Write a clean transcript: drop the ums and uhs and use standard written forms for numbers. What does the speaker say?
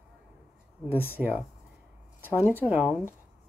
This here. Turn it around.